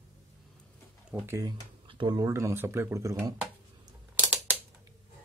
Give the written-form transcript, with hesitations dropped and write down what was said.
Okay, 12 volt நம்ம supply கொடுத்துருக்கோம்.